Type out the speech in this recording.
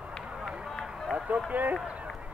That's okay.